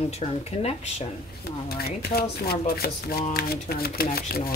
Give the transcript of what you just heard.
Long-term connection. All right, tell us more about this long-term connection.